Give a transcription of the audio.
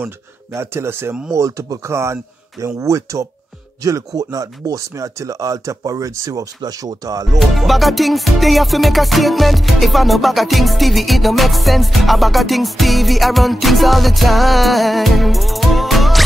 Me I tell you say multiple corn, then wet up. Jelly coconut bust, me I tell you all type of red syrup splash out all over. Bag of things, they have to make a statement. If I no bag of things, TV, it no make sense. A bag of things, TV, I run things all the time.